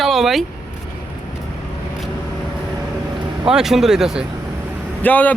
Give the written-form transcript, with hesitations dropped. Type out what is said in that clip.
চালাও ভাই, অনেক সুন্দর হইতাছে। যাও যাও।